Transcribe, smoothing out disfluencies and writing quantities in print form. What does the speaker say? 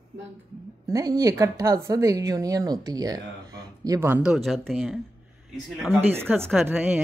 नहीं, ये इकट्ठा असद एक यूनियन होती है, ये बंद हो जाते हैं। हम डिस्कस कर रहे हैं।